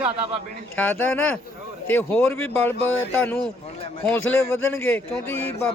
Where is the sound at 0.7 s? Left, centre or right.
Centre.